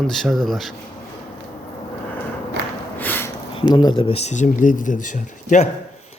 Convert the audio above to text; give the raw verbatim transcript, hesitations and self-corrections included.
Dışarıdalar. Onları da besleyeceğim. Lady de dışarıda. Gel.